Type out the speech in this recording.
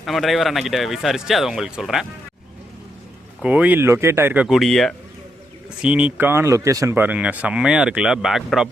நம்ம டிரைவர் அண்ணா கிட்ட விசாரிச்சுட்டு அதை உங்களுக்கு சொல்கிறேன். கோயில் லொக்கேட் ஆகிருக்கக்கூடிய சீனிக்கான லொக்கேஷன் பாருங்கள், செம்மையாக இருக்குல்ல. Back drop.